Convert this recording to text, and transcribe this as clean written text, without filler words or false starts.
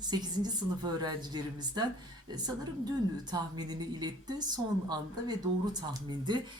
8. sınıf öğrencilerimizden sanırım dün tahminini iletti son anda ve doğru tahmindi.